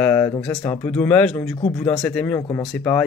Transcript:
Donc ça, c'était un peu dommage. Donc du coup, au bout d'un 7,5, on commençait pareil.